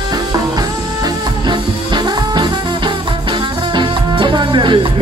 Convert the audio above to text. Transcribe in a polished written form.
Come on, Debbie.